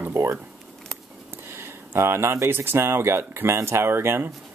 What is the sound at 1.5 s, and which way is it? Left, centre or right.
Speech, right.